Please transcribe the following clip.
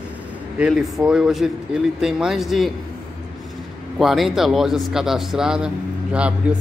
Ele foi, hoje ele tem mais de 40 lojas cadastradas, já abriu.